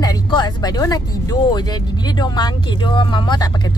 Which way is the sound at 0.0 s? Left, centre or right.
Centre.